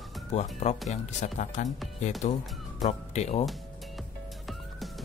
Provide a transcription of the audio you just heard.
Buah prop yang disertakan, yaitu prop DO.